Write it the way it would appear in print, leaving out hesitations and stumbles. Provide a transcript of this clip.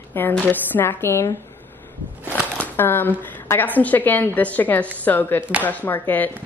And just snacking. I got some chicken. This chicken is so good from Fresh Market.